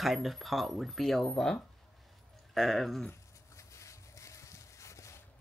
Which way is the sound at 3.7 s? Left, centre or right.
Left.